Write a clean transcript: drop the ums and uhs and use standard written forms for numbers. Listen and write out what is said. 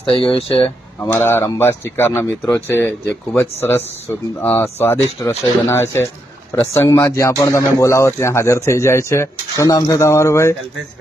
થઈ ગયું છે. અમારા રંભાસ ચિકારના મિત્રો છે, જે ખૂબ જ સરસ સ્વાદિષ્ટ રસોઈ બનાવે છે. પ્રસંગમાં જ્યાં પણ તમે બોલાવો ત્યાં હાજર થઈ જાય છે. શું નામ છે તમારું ભાઈ?